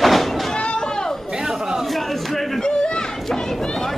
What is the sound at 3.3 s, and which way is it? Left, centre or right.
Chatter, centre.